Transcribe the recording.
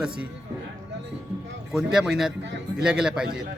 लसी कोणत्या महिन्यात दिल्या गेल्या पाहिजेत?